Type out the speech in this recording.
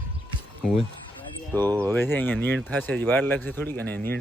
હોય તો હવે છે અહીંયા નીણ થશે, હજી વાર લાગશે થોડીક અને નીણ.